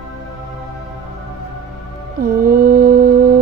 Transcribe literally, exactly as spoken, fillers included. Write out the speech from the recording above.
Oh.